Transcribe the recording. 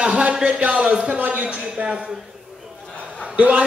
$100. Come on, you cheap bastard. Do I